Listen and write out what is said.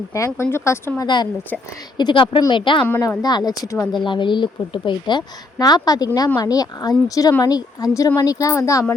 கொஞ்சம் கஷ்டமாக தான் இருந்துச்சு. இதுக்கப்புறமேட்டு அம்மனை வந்து அழைச்சிட்டு வந்துடலாம் வெளியில் கூப்பிட்டு போயிட்டு. நான் பார்த்திங்கன்னா மணி 5:30 மணிக்கெலாம் வந்து அம்மனை.